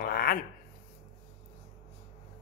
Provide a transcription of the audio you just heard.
ล้าน